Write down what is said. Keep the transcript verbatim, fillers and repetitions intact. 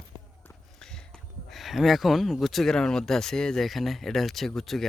আমি এখন গুচ্ছ গ্রামের মধ্যে আছি, যে এখানে এটা হচ্ছে গুচ্ছ গ্রাম।